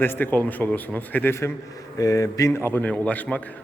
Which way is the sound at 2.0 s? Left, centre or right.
Left.